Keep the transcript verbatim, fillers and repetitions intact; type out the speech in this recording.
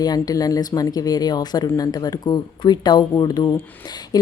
Until unless మనకి వేరే offer ఉన్నంత వరకు క్విట్ అవ్వకూడదు.